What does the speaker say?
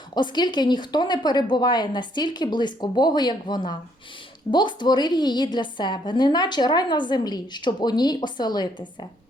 Оскільки ніхто не перебуває настільки близько Богу, як вона. Бог створив її для себе, неначе рай на землі, щоб у ній оселитися.